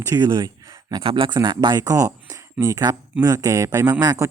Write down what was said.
ชื่อเลยนะครับ ลักษณะใบก็นี่ครับเมื่อแก่ไปมากๆก็